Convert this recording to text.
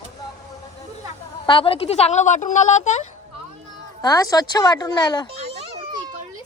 बापरे, किती चांगलं वाटून राहिलं आता. हा, स्वच्छ वाटून राहिलं.